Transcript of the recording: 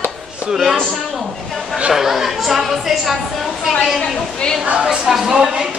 E a Shalom. Shalom. Já vocês já são, fiquem aqui, por favor, né?